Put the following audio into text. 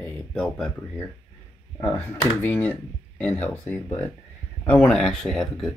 A bell pepper here. Convenient and healthy, but I want to actually have a good